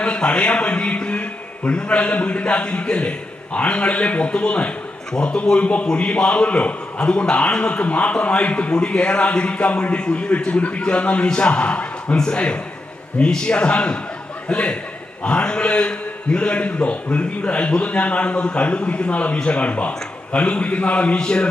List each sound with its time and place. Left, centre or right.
0.0 s a man's voice: left